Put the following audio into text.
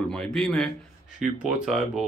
Mai bine și pot să aibă.